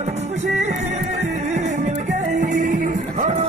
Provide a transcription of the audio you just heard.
खुशी मिल गई।